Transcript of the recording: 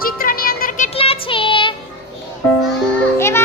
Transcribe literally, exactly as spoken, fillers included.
ચિત્રની અંદર કેટલા છે? એવા.